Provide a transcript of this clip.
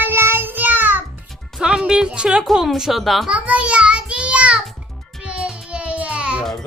Yap. Tam bir çırak olmuş Ada. Baba yardım yap. Yardım.